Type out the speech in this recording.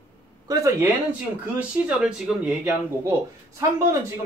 그래서 얘는 지금 그 시절을 지금 얘기하는 거고 3번은 지금.